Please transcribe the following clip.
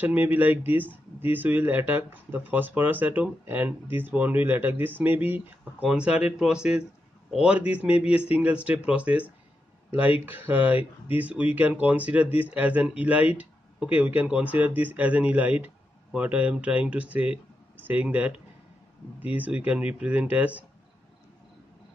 May be like this. This will attack the phosphorus atom and this bond will attack. This may be a concerted process or this may be a single step process. Like this, we can consider this as an ylide. Okay, we can consider this as an ylide. What I am trying to say, saying that this we can represent as